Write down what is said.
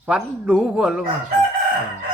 ฝันดูโพดลงมา